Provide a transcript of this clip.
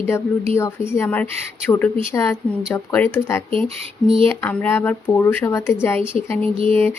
PWD অফিসে আমার ছোটো পিসা জব করে, তো তাকে নিয়ে আমরা আবার পৌরসভাতে যাই। সেখানে গিয়ে।